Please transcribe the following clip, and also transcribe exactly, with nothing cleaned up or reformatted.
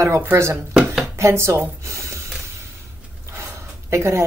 Federal prison. Pencil. They could have.